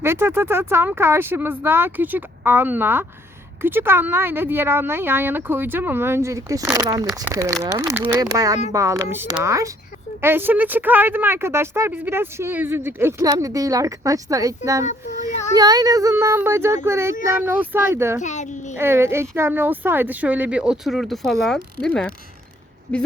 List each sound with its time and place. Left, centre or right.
0.0 s a woman's voice: centre
14.8 s a child's voice: left
15.5 s a woman's voice: centre
18.2 s a child's voice: left
18.8 s a woman's voice: centre